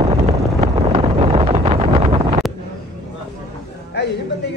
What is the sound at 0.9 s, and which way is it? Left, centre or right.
Wind noise, centre.